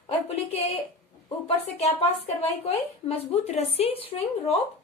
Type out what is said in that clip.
और पुली के ऊपर से क्या पास करवाई? कोई मजबूत रस्सी, स्ट्रिंग, रोप।